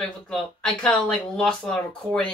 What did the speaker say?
I kind of like lost a lot of recording.